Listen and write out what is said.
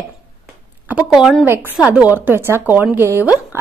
അപ്പൊ കോൺവെക്സ് അത് ഓർത്ത് വെച്ചാൽ കോൺകേവ്.